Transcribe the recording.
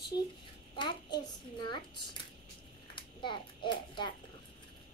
That is not that.